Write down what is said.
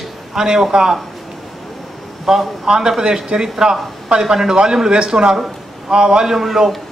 అనే ఒక ఆంధ్రప్రదేశ్ చరిత్ర 10-12 వాల్యూములు వేస్తున్నారు. ఆ వాల్యూముల్లో